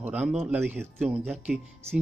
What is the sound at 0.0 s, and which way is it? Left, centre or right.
Speech, centre.